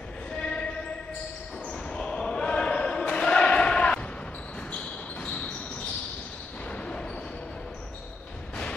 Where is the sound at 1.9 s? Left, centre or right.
Centre.